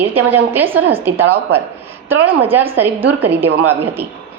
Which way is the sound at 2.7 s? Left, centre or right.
Centre.